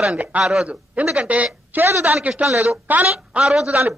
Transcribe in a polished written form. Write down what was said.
అండి ఆ రోజు. ఎందుకంటే చేదు దానికి ఇష్టం లేదు, కానీ ఆ రోజు దాని.